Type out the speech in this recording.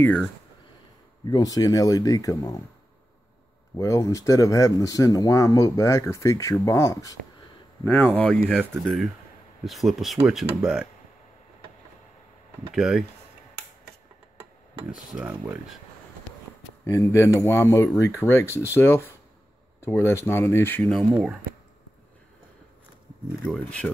Here, you're going to see an LED come on. Well, instead of having to send the Wiimote back or fix your box, now all you have to do is flip a switch in the back. Okay? It's sideways. And then the Wiimote recorrects itself to where that's not an issue no more. Let me go ahead and show.